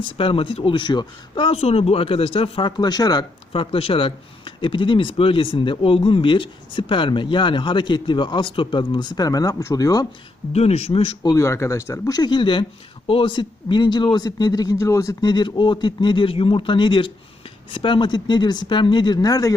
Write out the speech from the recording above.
Spermatit oluşuyor. Daha sonra bu arkadaşlar farklılaşarak epididymis bölgesinde olgun bir sperme, yani hareketli ve az sitoplazmalı sperme ne yapmış oluyor? Dönüşmüş oluyor arkadaşlar. Bu şekilde oosit, birinci oosit nedir, ikinci oosit nedir, ootit nedir, yumurta nedir, spermatit nedir, sperm nedir, nerede